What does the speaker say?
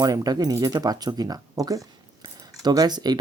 এমটাকে নিয়ে যেতে পারছো কি না। ওকে, তো গাইস এইটা।